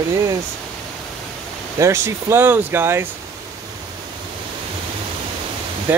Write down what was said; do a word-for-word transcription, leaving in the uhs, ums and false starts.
It is. There she flows, guys. There.